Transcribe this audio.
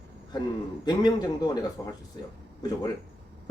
한 100명 정도 내가 소화할 수 있어요. 부족을.